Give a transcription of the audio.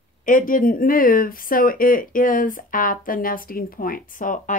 It didn't move, so it is at the nesting point. So I